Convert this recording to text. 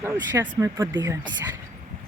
Ну, зараз ми подивимося.